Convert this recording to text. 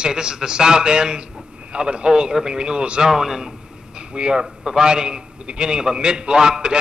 Say this is the south end of a whole urban renewal zone, and we are providing the beginning of a mid-block pedestrian.